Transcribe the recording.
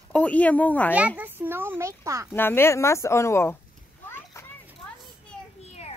Oh, iya mo nga eh. Yeah, the snow make that. Na me mas onwo. Why is there a gummy bear here?